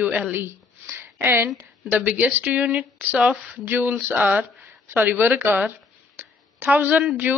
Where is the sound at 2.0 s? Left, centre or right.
Right.